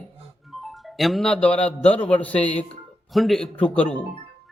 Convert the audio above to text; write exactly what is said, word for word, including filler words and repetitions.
એમના દ્વારા દર વર્ષે એક ફંડ એકઠું કરવું.